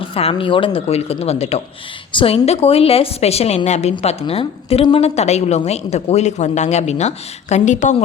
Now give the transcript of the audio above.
ஃபேமிலியோடு இந்த கோயிலுக்கு வந்து வந்துட்டோம். ஸோ இந்த கோயிலில் ஸ்பெஷல் என்ன அப்படின்னு பார்த்தீங்கன்னா, திருமண தடை உள்ளவங்க இந்த கோயிலுக்கு வந்தாங்க அப்படின்னா கண்டிப்பாக.